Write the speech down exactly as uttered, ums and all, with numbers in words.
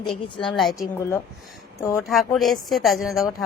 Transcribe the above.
দেখেছিলাম লাইটিংগুলো। তো ঠাকুর এসছে, তার জন্য দেখো।